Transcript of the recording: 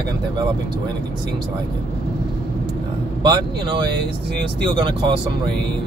Gonna develop into anything, seems like it. But, you know, it's still gonna cause some rain.